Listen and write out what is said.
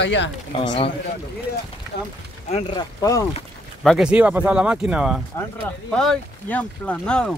Allá. Han raspado. Va que sí, va a pasar la máquina, va. Han raspado y han planado.